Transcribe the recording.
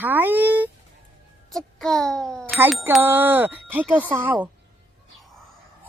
Tiger. Tiger, tiger sound.